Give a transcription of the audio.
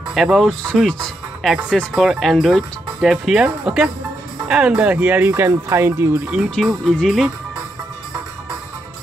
About switch access for Android, tap here. Okay, and here you can find your YouTube easily.